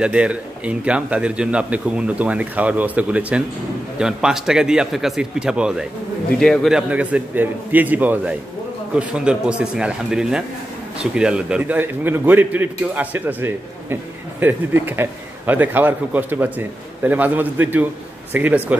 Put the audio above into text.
যাদের ইনকাম তাদের জন্য আপনি খুব উন্নত মানের খাওয়ার ব্যবস্থা করেছেন। যেমন 5 টাকা দিয়ে আপনার কাছে পিঠা পাওয়া যায়, 2 টাকা করে আপনার কাছে পেঁয়াজি পাওয়া যায়। খুব সুন্দর প্রসেসিং, আলহামদুলিল্লাহ, শুক্রিয়া আল্লাহ। কোনো গরিব টরিব কেউ আসে টাসে যদি হয়তো খাবার খুব কষ্ট পাচ্ছে, তাহলে মাঝে মাঝে তো একটু স্যাক্রিফাইস করে।